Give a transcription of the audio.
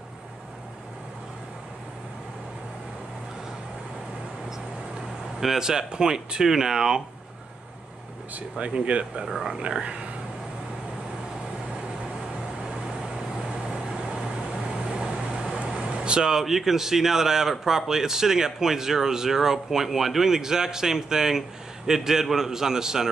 And it's at 0.2 now. Let me see if I can get it better on there. So you can see now that I have it properly, it's sitting at 0.00, 0.1, doing the exact same thing it did when it was on the center.